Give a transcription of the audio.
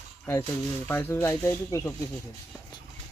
Fire service আইতে আইতে তো সব কিছু শেষ।